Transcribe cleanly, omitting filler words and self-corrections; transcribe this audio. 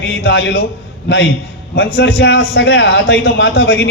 इथं आलेलो नाही. मंचरच्या सगळ्या आता इथं माता भगिनी.